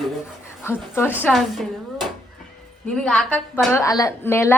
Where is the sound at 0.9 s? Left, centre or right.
Centre.